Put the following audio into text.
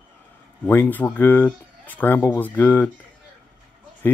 Wings were good. Scramble was good. He